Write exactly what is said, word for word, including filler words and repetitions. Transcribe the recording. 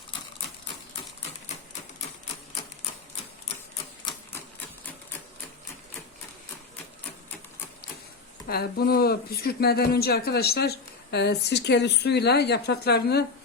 Bunu püskürtmeden önce arkadaşlar sirkeli suyla yapraklarını